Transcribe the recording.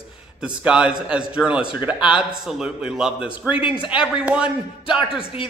disguised as journalists. You're going to absolutely love this. Greetings, everyone. Dr. Steve.